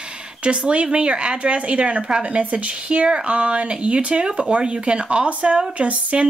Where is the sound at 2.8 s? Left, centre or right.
Right.